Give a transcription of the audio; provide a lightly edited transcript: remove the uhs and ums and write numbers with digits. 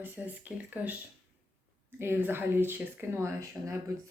Скільки ж і взагалі чи скинула я що-небудь.